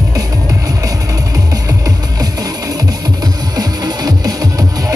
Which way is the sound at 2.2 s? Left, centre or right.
Right.